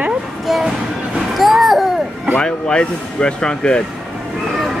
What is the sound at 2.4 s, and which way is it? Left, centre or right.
Speech, centre.